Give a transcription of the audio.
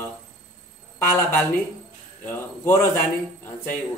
पाला बाल्ने, गोरो जाने चाहिँ।